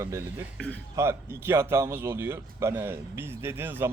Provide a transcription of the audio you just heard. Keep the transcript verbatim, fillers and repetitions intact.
Bellidir. Ha, iki hatamız oluyor. Yani biz dediğin zaman.